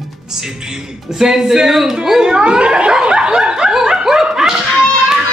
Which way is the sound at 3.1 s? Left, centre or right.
Right.